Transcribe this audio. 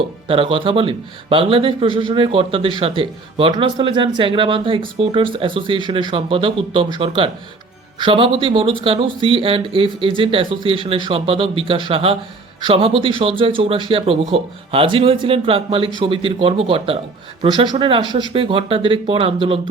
তারা কথা বলেন বাংলাদেশ প্রশাসনের কর্তাদের সাথে। ঘটনাস্থলে যান চ্যাংরাবান্ধা এক্সপোর্টার্স অ্যাসোসিয়েশনের সম্পাদক উত্তম সরকার, সভাপতি মনোজ কানু, C&F agent অ্যাসোসিয়েশনের সম্পাদক বিকাশ সাহা, সভাপতি সঞ্জয় চৌরাশিয়া প্রমুখ। হাজির হয়েছিলেন ট্রাক মালিক সমিতির কর্মকর্তারাও। প্রশাসনের আশ্বাস পেয়ে ঘণ্টা দেড়েক পর আন্দোলন।